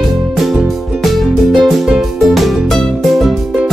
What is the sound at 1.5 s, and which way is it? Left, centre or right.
Music, centre.